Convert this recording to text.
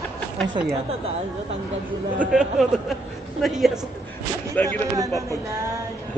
Ay, saya. Matataas, matangkad sila. Nahiya sa... Lagi na ko nang papag. Nila.